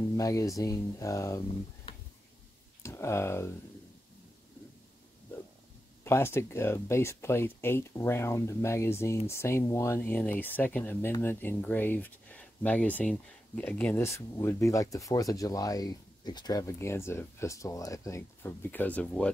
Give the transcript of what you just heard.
Magazine, plastic base plate, 8-round magazine, same one in a Second Amendment engraved magazine. Again, this would be like the 4th of July extravaganza pistol, I think, because of what